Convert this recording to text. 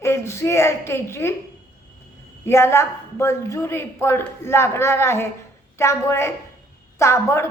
NCLTची याला मंजुरी पण लागणार आहे. त्यामुळे ताबडतोब.